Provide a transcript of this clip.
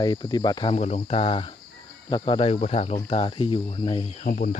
ปฏิบัติธรรมกับหลวงตา แล้วก็ได้อุปถากหลวงตาที่อยู่ในข้างบน